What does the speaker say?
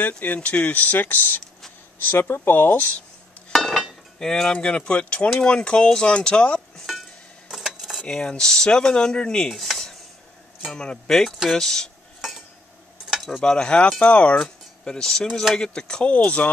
It into 6 separate balls, and I'm going to put 21 coals on top and 7 underneath. I'm going to bake this for about a half hour, but as soon as I get the coals on,